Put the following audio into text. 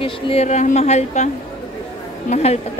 Turkish lira, mahal pa. Mahal pa.